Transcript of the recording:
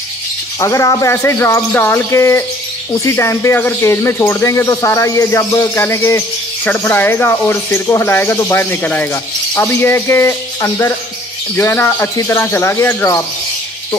अगर आप ऐसे ड्रॉप डाल के उसी टाइम पे अगर केज में छोड़ देंगे तो सारा ये जब कह लें कि छड़फड़ाएगा और सिर को हिलाएगा तो बाहर निकल आएगा। अब यह है कि अंदर जो है ना अच्छी तरह चला गया ड्रॉप, तो।